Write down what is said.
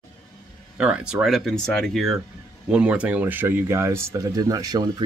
All right, so right up inside of here, one more thing I want to show you guys that I did not show in the